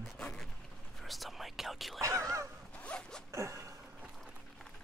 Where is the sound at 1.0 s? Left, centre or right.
Centre.